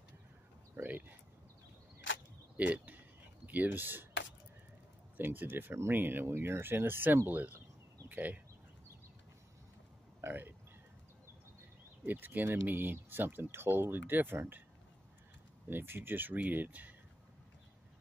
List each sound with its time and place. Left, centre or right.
0.8 s a sound: right
2.5 s speech: right
5.1 s speech: right
10.2 s speech: right
12.0 s speech: right
15.7 s speech: right